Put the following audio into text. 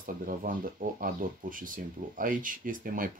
Asta de lavandă o ador pur și simplu. Aici este mai